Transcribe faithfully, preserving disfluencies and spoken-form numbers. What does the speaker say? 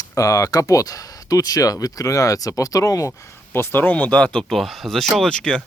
А, капот. Тут ще відкривається по второму, по старому, да, тобто защолочки.